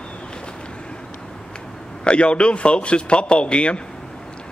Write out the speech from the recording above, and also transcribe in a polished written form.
How y'all doing, folks? It's Pawpaw again.